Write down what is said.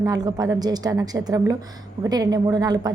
4వ పాదం, జ్యేష్ఠ నక్షత్రంలో 1, 2, 3, 4 పాదాలు.